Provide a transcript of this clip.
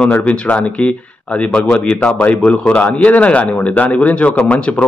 నడిపించడానికి అది భగవద్గీత, బైబుల్, ఖురాన్ ఏదైనా కానివ్వండి, దాని గురించి ఒక మంచి.